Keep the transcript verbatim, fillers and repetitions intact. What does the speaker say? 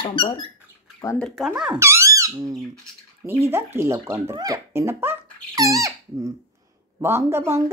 பாரு, உட்காந்துருக்கானா? ம், நீ தான் கீழே உட்காந்துருக்க. என்னப்பா? ம் ம் வாங்க வாங்க.